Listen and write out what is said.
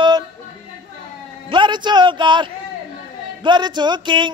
Glory to God. Glory to King.